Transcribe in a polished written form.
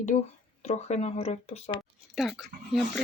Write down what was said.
Йду трохи на город посапаю. Так, я